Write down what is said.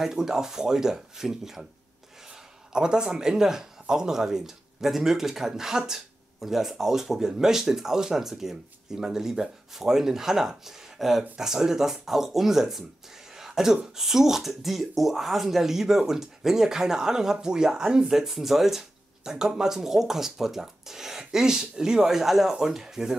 Und auch Freude finden kann. Aber das am Ende auch noch erwähnt, wer die Möglichkeiten hat und wer es ausprobieren möchte, ins Ausland zu gehen, wie meine liebe Freundin Hanna, das sollte das auch umsetzen. Also sucht die Oasen der Liebe, und wenn ihr keine Ahnung habt, wo ihr ansetzen sollt, dann kommt mal zum Rohkost-Potluck. Ich liebe Euch alle und wir sehen